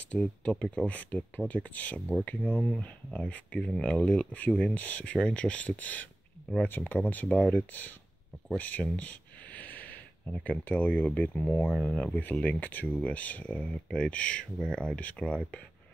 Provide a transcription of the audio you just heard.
The topic of the projects I'm working on. I've given a few hints. If you're interested, write some comments about it or questions, and I can tell you a bit more with a link to a page where I describe.